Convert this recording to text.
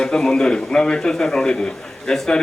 ಅಂತ ಮುಂದುವರಿಬೇಕು. ನಾವು ಎಷ್ಟೋ ಸರ್ ನೋಡಿದ್ವಿ, ಎಷ್ಟು ಸಾರಿ.